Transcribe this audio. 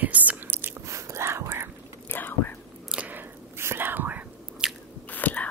Is flower, flower, flower, flower.